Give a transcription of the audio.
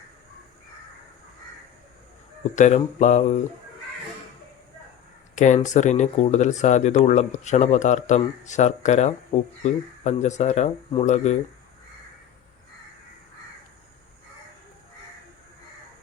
ഉത്തരം പ്ലാവ്. ക്യാൻസറിന് കൂടുതൽ സാധ്യത ഉള്ള ഭക്ഷണ പദാർത്ഥം? ശർക്കര, ഉപ്പ്, പഞ്ചസാര, മുളക്.